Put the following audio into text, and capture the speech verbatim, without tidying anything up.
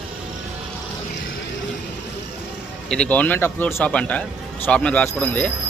ఇది government approved shop అంట, shop మీద రాసి కూడా ఉంది.